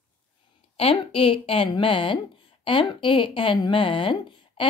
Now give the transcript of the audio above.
M-A-N man, M-A-N man.